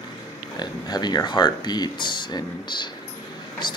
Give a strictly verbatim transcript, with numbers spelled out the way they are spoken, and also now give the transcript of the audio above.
And having your heart beat and